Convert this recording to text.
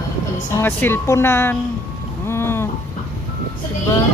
Mga silpunan. Diba?